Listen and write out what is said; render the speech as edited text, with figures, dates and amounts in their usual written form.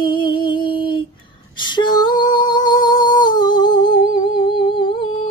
Sông.